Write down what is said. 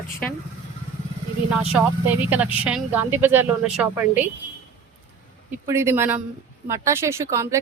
Collection. ఇది నా shop దేవి collection, Gandhi బజార్లో ఉన్న షాప్ అండి. ఇప్పుడు ఇది మనం మట్టాశేషు కాంప్లెక్స్.